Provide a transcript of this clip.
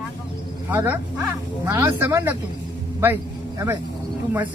हा का? हा. मग आज समान ना तू बाई, ए बाई तू.